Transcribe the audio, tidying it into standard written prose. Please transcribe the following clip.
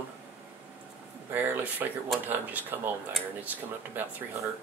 Barely flicker it one time, just come on there, and it's coming up to about 300.